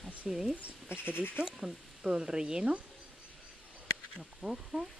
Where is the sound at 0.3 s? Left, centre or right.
Centre.